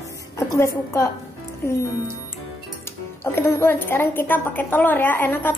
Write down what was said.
Aku gak suka. Oke teman-teman, sekarang kita pakai telur ya. Enak.